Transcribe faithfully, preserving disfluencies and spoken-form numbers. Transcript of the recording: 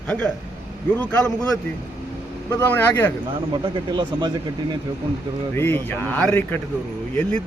ಹಂಗ ಇವ್ರದ್ದು ಕಾಲ ಮುಗ್ದೈತಿ, ಬದಲಾವಣೆ ಆಗೇ ಆಗುತ್ತೆ. ನಾನು ಮಠ ಕಟ್ಟಿಲ್ಲ, ಸಮಾಜ ಕಟ್ಟಿನಿ ಅಂತ ಹೇಳ್ಕೊಂಡು ರೀ, ಯಾರೀ ಕಟ್ಟಿದವರು? ಎಲ್ಲಿ?